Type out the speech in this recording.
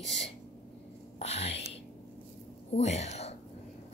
I will.